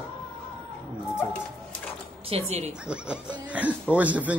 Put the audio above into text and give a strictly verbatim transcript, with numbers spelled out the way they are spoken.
Ṣé ti rí? Owó ṣe fi.